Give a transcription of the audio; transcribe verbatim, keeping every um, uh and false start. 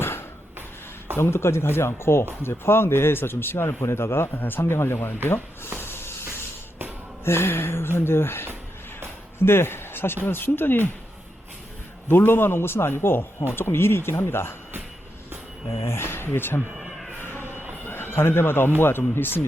영도까지 가지 않고 이제 포항 내에서 좀 시간을 보내다가 상경하려고 하는데요. 에, 우선 이제 근데 사실은 순전히 놀러만 온 것은 아니고 어, 조금 일이 있긴 합니다. 에, 이게 참 가는 데마다 업무가 좀 있습니다.